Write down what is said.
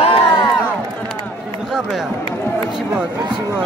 अच्छी बात, अच्छी बात।